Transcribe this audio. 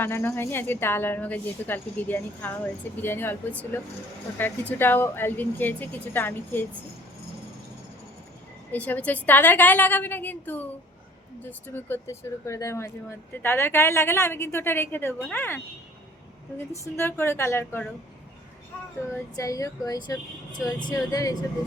বানানো হয়নি আজকে, ডাল আর আমাকে, যেহেতু কালকে বিরিয়ানি খাওয়া হয়েছে, বিরিয়ানি অল্প ছিল, ওটা কিছুটাও অ্যালভিন খেয়েছে, কিছুটা আমি খেয়েছি। এইসবে চলছে। দাদার গায়ে লাগাবে না কিন্তু, দুষ্টুমি করতে শুরু করে দেয় মাঝে মধ্যে। দাদার গায়ে লাগালে আমি কিন্তু ওটা রেখে দেবো। হ্যাঁ, তুমি কিন্তু সুন্দর করে কালার করো। তো যাই হোক, এইসব চলছে ওদের, এইসব।